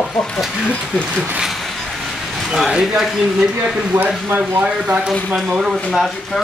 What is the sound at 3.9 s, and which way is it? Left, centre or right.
Speech, right.